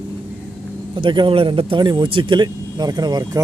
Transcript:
അതൊക്കെ നമ്മളെ രണ്ടത്താണി മൂച്ചിക്കൽ നടക്കുന്ന വർക്ക്.